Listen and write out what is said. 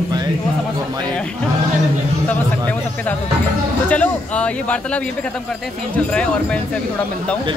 वो समझ सकते हैं, वो सबके साथ होती है। तो चलो ये वार्तालाप यहीं पे ख़त्म करते हैं, सीन चल रहा है और मैं इनसे अभी थोड़ा मिलता हूँ।